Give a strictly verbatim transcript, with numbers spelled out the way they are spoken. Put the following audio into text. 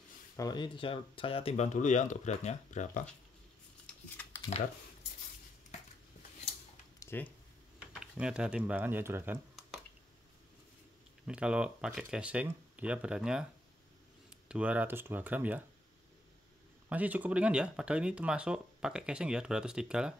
Kalau ini saya timbang dulu ya untuk beratnya berapa. Bentar. Oke. Ini ada timbangan ya juragan. Ini kalau pakai casing dia beratnya dua ratus dua gram ya. Masih cukup ringan ya, padahal ini termasuk pakai casing ya, dua ratus tiga lah.